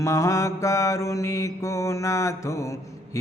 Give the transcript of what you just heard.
Mahākāruṇiko nātho.